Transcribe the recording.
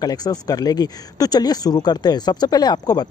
Collections कर लेगी। तो चलिए शुरू करते हैं। सबसे पहले आपको बता